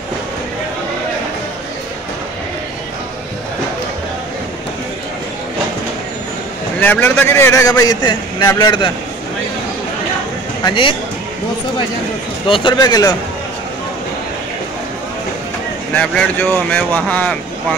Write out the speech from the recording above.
नेबलर का क्या रेट है भाई इतने? नेबलर का? हाँ जी, 200 भाईजान, 200 रुपये किलो। नेबलर जो हमें वहाँ।